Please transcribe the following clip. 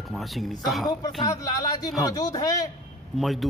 कुमार सिंह ने कहा प्रसाद लाला जी मौजूद हैं। मजदूर।